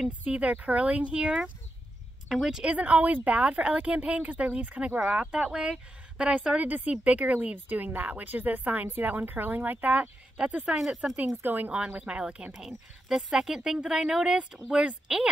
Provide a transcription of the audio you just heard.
Can see they're curling here, and which isn't always bad for elecampane because their leaves kind of grow out that way. But I started to see bigger leaves doing that, which is a sign. See that one curling like that? That's a sign that something's going on with my elecampane. The second thing that I noticed was